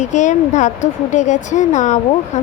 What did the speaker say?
এদিকে ভাত তো ফুটে গেছে, নামাবো।